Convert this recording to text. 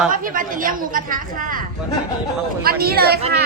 ว่าพี่บัสจะเลี้ยงหมูกระทะค่ะ วันนี้เลยค่ะ